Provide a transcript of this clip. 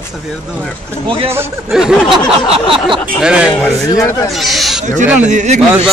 हो गया। चिरान जी, एक मिनट।